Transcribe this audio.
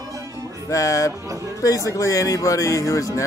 that basically anybody who has never